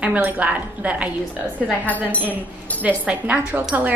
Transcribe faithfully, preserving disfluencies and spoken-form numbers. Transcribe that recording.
I'm really glad that I use those because I have them in this like natural color.